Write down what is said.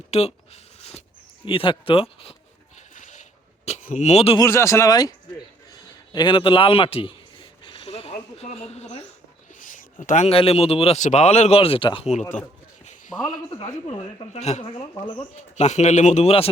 একটু ই থাকতো। মধুপুর যে আছে না ভাই, এখানে তো লাল মাটি। টাঙ্গাইলে মধুপুর আছে, ভাওয়ালের গড় যেটা মূলত। টাঙ্গাইলে মধুপুর আছে।